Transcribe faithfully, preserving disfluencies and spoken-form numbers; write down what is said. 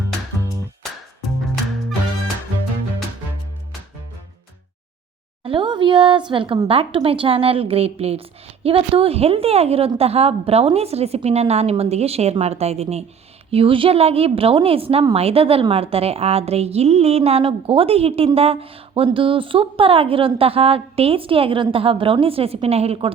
Hello viewers, welcome back to my channel Great Plates. ಇವತ್ತು healthy ಆಗಿರುವಂತಹ brownies ರೆಸಿಪಿನ ನಾನು ನಿಮ್ಮೊಂದಿಗೆ ಶೇರ್ ಮಾಡ್ತಾ ಇದ್ದೀನಿ. ಯೂಶ್ವಲ್ ಆಗಿ ಬ್ರೌನೀಸ್ನ ಮೈದಾದಲ್ಲಿ ಮಾಡ್ತಾರೆ, ಆದರೆ ಇಲ್ಲಿ ನಾನು ಗೋಧಿ ಹಿಟ್ಟಿಂದ ಒಂದು ಸೂಪರ್ ಆಗಿರುವಂತಹ, ಟೇಸ್ಟಿ ಆಗಿರುವಂತಹ ಬ್ರೌನೀಸ್ ರೆಸಿಪಿನ ಹೇಳ್ಕೊಡ್ತಾ.